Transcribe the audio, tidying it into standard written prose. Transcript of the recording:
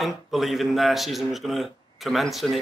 Believing their season was going to commence, and it